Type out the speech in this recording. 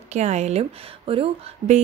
ഒക്കെ ആയാലും ഒരു.